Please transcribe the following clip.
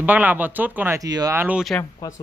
Bác nào vào chốt con này thì alo cho em qua số.